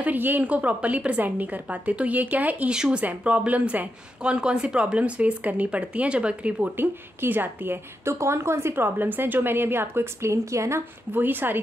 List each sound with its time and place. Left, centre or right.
0.0 s a woman's voice: right
2.7 s speech: centre
6.8 s a woman's voice: right
11.1 s a woman's voice: right